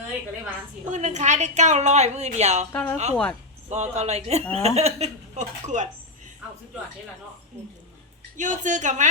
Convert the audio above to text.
ยก็เลยวางสิ มื้อนึงขายได้900มื้อเดียว 900ขวด บอก900เงิน อ๋อ ขวด เอาสุดยอดเลยล่ะเนาะพูดถึง อยู่ซื้อกับมา